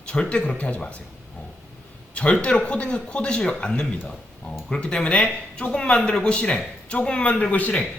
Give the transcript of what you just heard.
절대 그렇게 하지 마세요. 절대로 코드 실력 안 늡니다. 그렇기 때문에 조금 만들고 실행, 조금 만들고 실행.